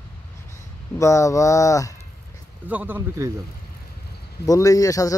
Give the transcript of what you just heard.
বাবা, যখন তখন বিক্রি হয়ে যাবে। বললেই সাথে।